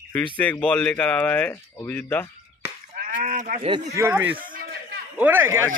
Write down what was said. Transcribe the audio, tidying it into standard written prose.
फिर से एक बॉल लेकर आ रहा है अभिजीत दा। मिस। ओरे।